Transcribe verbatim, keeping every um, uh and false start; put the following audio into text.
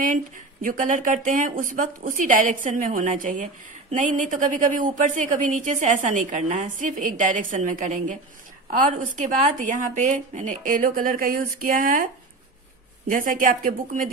जो कलर करते हैं उस वक्त उसी डायरेक्शन में होना चाहिए, नहीं नहीं तो कभी कभी ऊपर से कभी नीचे से, ऐसा नहीं करना है, सिर्फ एक डायरेक्शन में करेंगे। और उसके बाद यहाँ पे मैंने येलो कलर का यूज किया है, जैसा कि आपके बुक में।